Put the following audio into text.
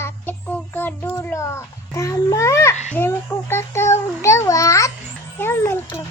Di ko kadula. Tama. Di ko kakagawat. Yaman ko.